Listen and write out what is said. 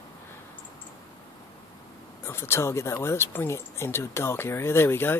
Off the target that way. Let's bring it into a dark area. There we go.